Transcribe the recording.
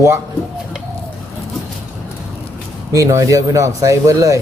ว มีหน่อยเดียวพี่น้อง ใส่เบิดเลย